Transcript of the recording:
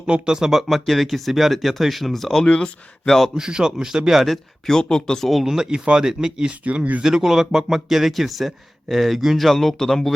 Noktasına bakmak gerekirse bir adet yatay ışınımızı alıyoruz ve 63.60'da bir adet pivot noktası olduğunda ifade etmek istiyorum. Yüzdelik olarak bakmak gerekirse güncel noktadan buraya